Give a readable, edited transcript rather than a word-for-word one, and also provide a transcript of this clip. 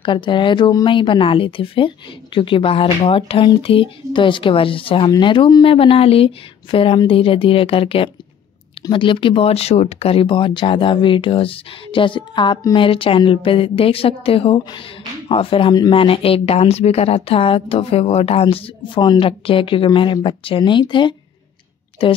करते रहे। रूम में ही बना ली थी फिर, क्योंकि बाहर बहुत ठंड थी तो इसके वजह से हमने रूम में बना ली। फिर हम धीरे धीरे करके मतलब कि बहुत शूट करी, बहुत ज़्यादा वीडियोस, जैसे आप मेरे चैनल पे देख सकते हो। और फिर मैंने एक डांस भी करा था, तो फिर वो डांस फ़ोन रख के, क्योंकि मेरे बच्चे नहीं थे तो।